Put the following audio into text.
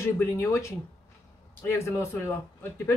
Были не очень. Я их замалосолила. Вот теперь.